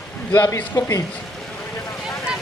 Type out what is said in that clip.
Dla Biskupic.